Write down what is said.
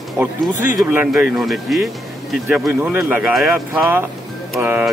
और दूसरी जो ब्लंडर इन्होंने की कि जब इन्होंने लगाया था।